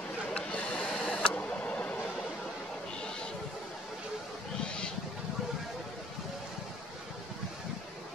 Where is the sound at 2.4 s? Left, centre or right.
Centre.